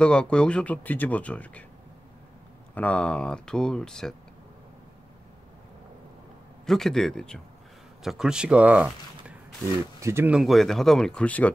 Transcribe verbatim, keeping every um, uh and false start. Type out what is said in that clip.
갖고 여기서 또 뒤집어줘. 이렇게 하나, 둘, 셋 이렇게 돼야 되죠. 자, 글씨가 이 뒤집는 거에 대해 하다 보니 글씨가.